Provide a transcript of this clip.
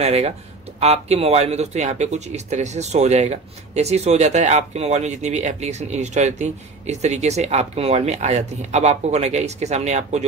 रहेगा तो आपके मोबाइल में दोस्तों यहाँ पे कुछ इस तरह से शो हो जाएगा। जैसे ही शो हो जाता है आपके मोबाइल में जितनी भी एप्लीकेशन इंस्टॉल रहती हैं इस तरीके से आपके मोबाइल में आ जाती हैं। अब आपको करना क्या है, इसके सामने आपको जो